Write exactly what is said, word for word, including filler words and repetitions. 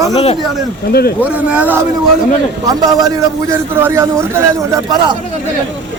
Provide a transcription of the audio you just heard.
ഒരു നേതാവിന് പോലും പമ്പാവാലിയുടെ ഭൂചരിത്രം അറിയാവുന്ന ഒരുത്തരേലും ഉണ്ട്, പറ.